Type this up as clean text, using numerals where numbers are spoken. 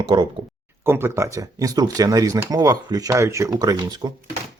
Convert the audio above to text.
Коробку. Комплектація. Інструкція на різних мовах, включаючи українську.